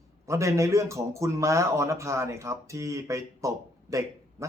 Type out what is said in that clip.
ประเด็นในเรื่องของคุณม้าอรนภาเนี่ยครับที่ไปตบเด็กนัก